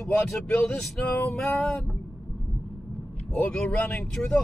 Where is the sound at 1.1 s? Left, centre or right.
Left.